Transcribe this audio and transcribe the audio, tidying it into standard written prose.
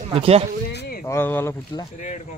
ଦେଖିବା। ଭଲ ଫୁଟିଲା।